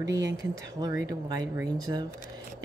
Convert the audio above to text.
And can tolerate a wide range of